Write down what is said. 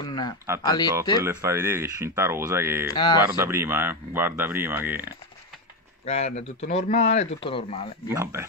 Attento a quello che fai vedere che Shintaro sai che guarda prima, guarda prima che... Guarda, tutto normale, tutto normale. Vabbè.